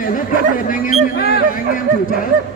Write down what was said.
Rất quyết liệt anh em hiện nay và anh em thủ chó.